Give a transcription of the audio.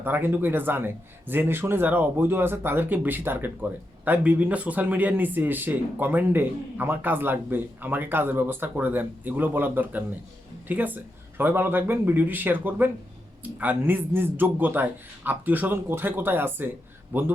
তারা কিন্তু এটা জানে, জেনে শুনে যারা অবৈধ আছে তাদেরকে বেশি টার্গেট করে। তাই বিভিন্ন সোশ্যাল মিডিয়ার নিচে এসে কমেন্টে আমার কাজ লাগবে, আমাকে কাজের ব্যবস্থা করে দেন, এগুলো বলার দরকার নেই, ঠিক আছে? সবাই ভালো থাকবেন, ভিডিওটি শেয়ার করবেন, আর নিজ নিজ যোগ্যতায় আত্মীয় স্বজন কোথায় কোথায় আছে, বন্ধু।